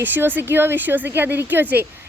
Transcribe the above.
വിശ്വസിക്കുകയോ വിശ്വസിക്കാതിരിക്കുകയോ ചെയ്യും.